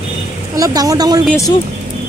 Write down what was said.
অলপ ডাঙৰ ডাঙৰ দি আছোঁ।